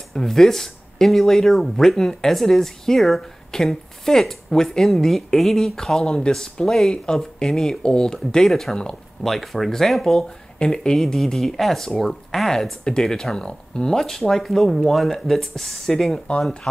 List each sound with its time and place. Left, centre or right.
0.1 s speech: centre
6.0 s speech: centre
8.7 s speech: centre
9.3 s speech: centre
10.6 s speech: centre